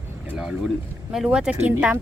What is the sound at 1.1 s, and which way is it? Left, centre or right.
Speech, centre.